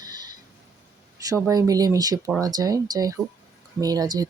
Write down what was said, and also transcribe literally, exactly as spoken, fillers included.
সবাই মিলে মিশে পড়া যায়। যাই হোক, মেয়েরা যেহেতু।